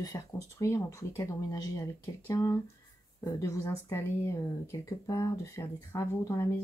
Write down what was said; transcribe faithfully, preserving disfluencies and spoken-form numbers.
De faire construire, en tous les cas d'emménager avec quelqu'un, euh, de vous installer euh, quelque part, de faire des travaux dans la maison.